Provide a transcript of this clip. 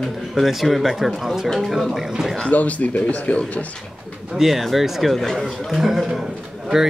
But then she went back to her concert kind of thing. I was like, ah. She's obviously very skilled, just. Yeah, very skilled. Like, very.